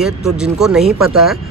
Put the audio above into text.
तो जिनको नहीं पता है।